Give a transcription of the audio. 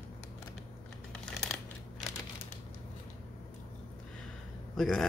Look at that.